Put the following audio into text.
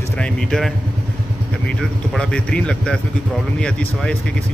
जिस तरह ये मीटर है, मीटर तो बड़ा बेहतरीन लगता है, इसमें कोई प्रॉब्लम नहीं आती, सिवाय इसके किसी।